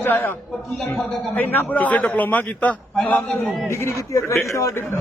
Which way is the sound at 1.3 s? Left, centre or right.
Left.